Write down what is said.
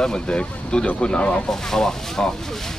问题拄著困难我讲，好无？吼。